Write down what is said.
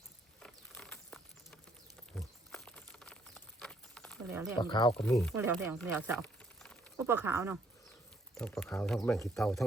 บ่แล้วแล้ว ปลาขาวก็มี บ่แล้วแล้วแล้วเสา โอ้ ปลาขาวเนาะ ทั้งปลาขาวทั้งแมงขี้เถ้าทั้ง